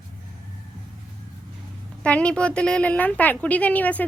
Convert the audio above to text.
தண்ணி போத்தலுகள் எல்லாம் குடி தண்ணி வசதி.